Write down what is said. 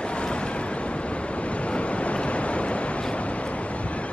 (no speech)